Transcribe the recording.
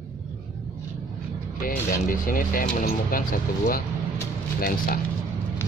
Oke, dan di sini saya menemukan satu buah lensa.